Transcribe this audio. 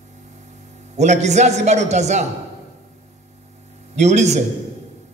Una kizazi bado utazaa. Jiulize.